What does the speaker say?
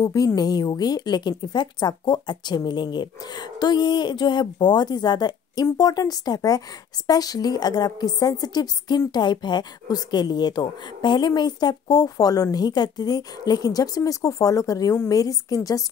वो भी नहीं होगी, लेकिन इफ़ेक्ट्स आपको अच्छे मिलेंगे। तो ये जो है बहुत ही ज़्यादा इम्पॉर्टेंट स्टेप है, स्पेशली अगर आपकी sensitive skin type है उसके लिए। तो पहले मैं इस स्टेप को फॉलो नहीं करती थी, लेकिन जब से मैं इसको फॉलो कर रही हूँ मेरी स्किन जस्ट